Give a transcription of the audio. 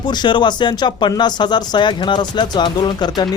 शहरवासियांच्या 50,000 सह्या घेणार असल्याचं आंदोलनकर्त्यांनी.